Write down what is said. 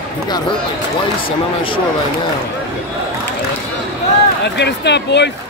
He got hurt like twice, and I'm not sure right now. That's gonna stop, boys.